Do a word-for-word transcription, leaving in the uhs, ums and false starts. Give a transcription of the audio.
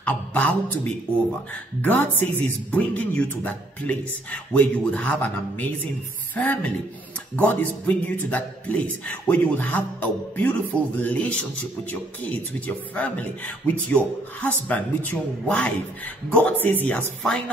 About to be over. God says He's bringing you to that place where you would have an amazing family. God is bringing you to that place where you would have a beautiful relationship with your kids, with your family, with your husband, with your wife. God says He has finally